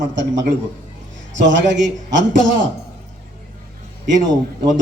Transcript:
ಮಾಡ್ತಾರೆ ನಿಮ್ಮ ಮಗಳಿಗೂ. ಸೊ ಹಾಗಾಗಿ ಅಂತಹ ಏನು ಒಂದು.